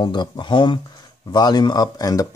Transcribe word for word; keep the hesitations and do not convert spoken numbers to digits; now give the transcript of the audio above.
Hold up home, volume up, and the